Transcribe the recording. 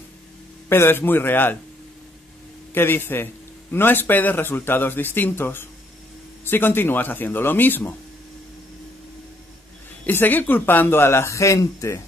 Pero es muy real. Que dice: no esperes resultados distintos si continúas haciendo lo mismo. Y seguir culpando a la gente.